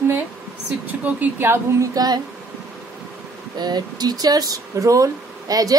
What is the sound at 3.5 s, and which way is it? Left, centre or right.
Speech, right.